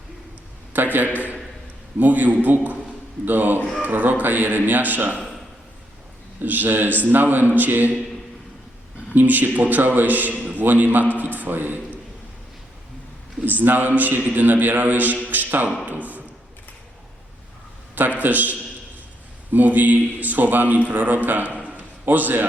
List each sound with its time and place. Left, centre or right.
0.7 s a sound: right
2.0 s a man's voice: right
6.4 s a man's voice: right
9.1 s a man's voice: right
13.4 s a man's voice: right
15.9 s a sound: right
18.2 s a man's voice: right
19.5 s a man's voice: right
21.6 s a sound: right